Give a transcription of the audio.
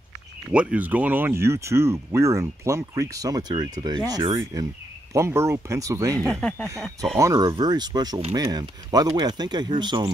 What is going on, YouTube? We are in Plum Creek Cemetery today, Yes. Sherry, in Plum Borough, Pennsylvania, to honor a very special man. By the way, I think I hear some